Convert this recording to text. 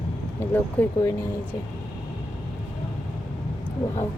আমি লক্ষ্যই করিনি। এই যে ওয়াও।